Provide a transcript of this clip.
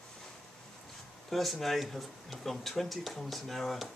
Person A have gone 20 kilometers an hour.